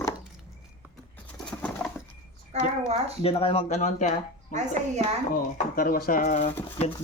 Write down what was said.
Car wash? Diyan na kayo mag ano ante ah. Ay, sa iyan? Oo, magkarwa sa.